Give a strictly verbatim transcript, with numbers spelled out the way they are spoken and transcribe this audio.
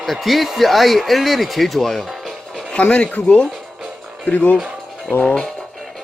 디에스아이 엘엘이 제일 좋아요. 화면이 크고 그리고 어.